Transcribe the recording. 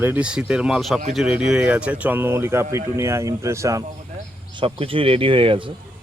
Ready শীতের মাল সব কিছু রেডি হয়ে গেছে। চন্দ্রমল্লিকা, পিটুনিয়া, ইমপ্রেশন সব কিছুই রেডি হয়ে গেছে।